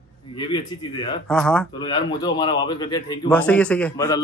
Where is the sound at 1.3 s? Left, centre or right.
Centre.